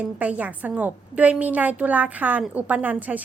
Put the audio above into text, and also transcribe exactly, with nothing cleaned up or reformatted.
เป็นไปอย่างสงบ โดยมีนายตุลาคาร อุปนันท